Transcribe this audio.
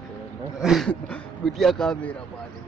Gutia kamera pale.